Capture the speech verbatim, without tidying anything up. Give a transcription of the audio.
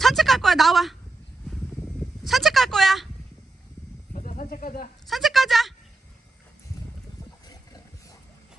산책 갈 거야. 나와. 산책 갈 거야. 가자, 산책 가자. 산책 가자.